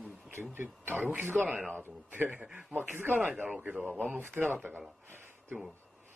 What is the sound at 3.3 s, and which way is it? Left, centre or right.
Speech, right.